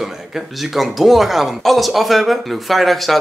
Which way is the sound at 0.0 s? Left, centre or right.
Centre.